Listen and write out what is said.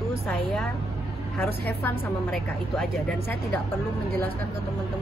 Saya harus have fun sama mereka, itu aja. Dan saya tidak perlu menjelaskan ke teman-teman.